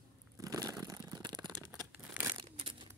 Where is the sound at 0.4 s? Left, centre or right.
Centre.